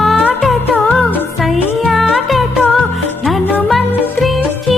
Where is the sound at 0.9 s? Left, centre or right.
Left.